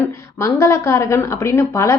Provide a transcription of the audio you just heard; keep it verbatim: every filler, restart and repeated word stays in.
மங்களகாரகன் அப்படின்னு பல.